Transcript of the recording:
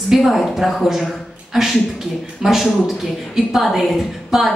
Сбивают прохожих ошибки, маршрутки, и падает, падает.